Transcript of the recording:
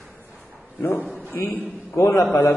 ¿No? Y con la palabra.